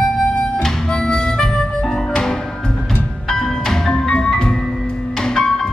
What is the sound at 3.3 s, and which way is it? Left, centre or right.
Music, centre.